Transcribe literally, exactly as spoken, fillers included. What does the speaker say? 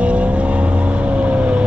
(no speech)